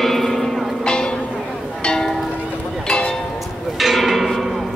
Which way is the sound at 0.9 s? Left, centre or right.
Centre.